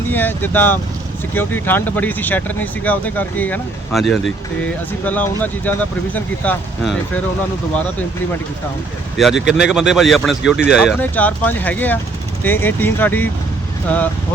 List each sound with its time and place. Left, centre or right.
0.1 s speech: centre
9.1 s speech: centre